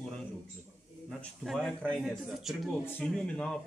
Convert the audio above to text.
Оранжево цвет. Значи това е крайният цвят. Тръгва от синьо, минава.